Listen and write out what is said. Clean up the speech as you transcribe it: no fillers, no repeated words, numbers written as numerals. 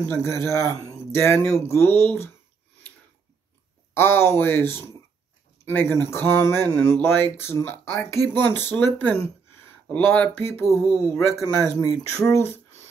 I got Daniel Gould, always making a comment and likes, and I keep on slipping. A lot of people who recognize me, Truth.